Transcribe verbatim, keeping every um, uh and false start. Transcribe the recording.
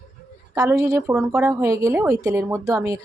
কালো জিরে ফোড়ন করা হয়ে গেলে ওই তেলের মধ্যে আমি।